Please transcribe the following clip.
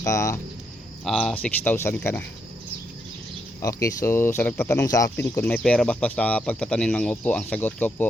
6,000 ka na. Okay, so sa nagtatanong sa akin kung may pera ba pa sa pagtatanim ng upo, ang sagot ko po,